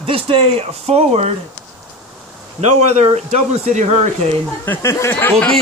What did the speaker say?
This day forward, no other Dublin City Hurricane will be.